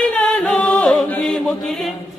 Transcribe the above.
Nalongi mokili.